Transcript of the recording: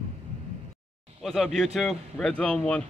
What's up, YouTube? Redzone